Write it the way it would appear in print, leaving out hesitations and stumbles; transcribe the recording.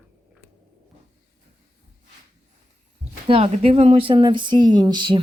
Так, дивимося на всі інші.